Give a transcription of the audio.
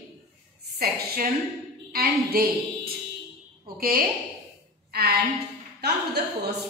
section and date. Okay, and come to the first.